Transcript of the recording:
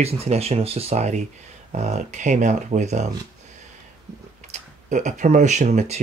International Society came out with a promotional material.